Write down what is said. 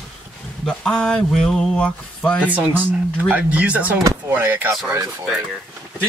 The I will walk 500. I've used that song before and I got copyrighted for it.